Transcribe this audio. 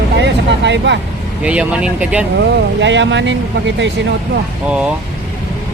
Tayo sa kakaiba. Yayamanin ka dyan. Oo, yayamanin pag ito'y sinuot mo. Oo.